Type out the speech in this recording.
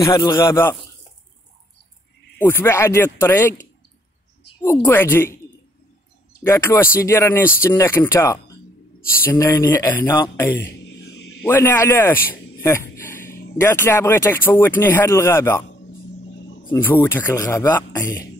هاد الغابة وتبعدي الطريق وقعدي. قالت له سيدي راني نستناك انت. استنيني أنا؟ إيه. وأنا علاش؟ قالت لها بغيتك تفوتني هاد الغابة. نفوتك الغابة؟ إيه.